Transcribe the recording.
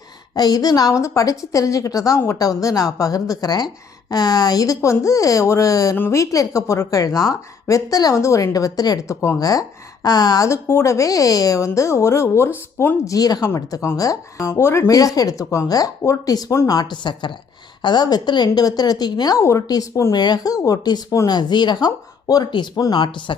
இது நான் வந்து படித்து தெரிஞ்சுக்கிட்டு தான் உங்கள்கிட்ட வந்து நான் பகிர்ந்துக்கிறேன். இதுக்கு வந்து ஒரு நம்ம வீட்டில் இருக்க பொருட்கள் தான். வெத்தலை வந்து ஒரு 2 வெத்தலை எடுத்துக்கோங்க. அது கூடவே வந்து ஒரு ஸ்பூன் ஜீரகம் எடுத்துக்கோங்க. ஒரு மிளகு எடுத்துக்கோங்க. 1 டீஸ்பூன் நாட்டு சர்க்கரை. அதாவது வெத்தலை 2 வெத்தலை எடுத்துக்கிட்டிங்கன்னா 1 டீஸ்பூன் மிளகு, 1 டீஸ்பூன் ஜீரகம், 1 டீஸ்பூன் நாட்டு சர்க்கரை.